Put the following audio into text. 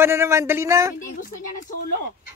Na naman, dali na. Hindi gusto niya ng solo.